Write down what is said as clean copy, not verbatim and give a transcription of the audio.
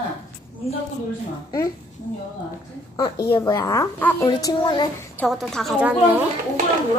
문 닫고 놀지 마. 응? 문 열어놔, 알았지? 이게 뭐야? 우리 친구는 저것도 다 가져왔네. 오구랑.